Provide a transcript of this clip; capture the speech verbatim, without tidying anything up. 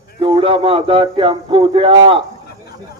तेवढा माझा टेम्पो द्या.